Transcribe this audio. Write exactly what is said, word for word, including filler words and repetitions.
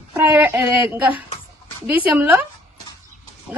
Private బీసీఎంలో.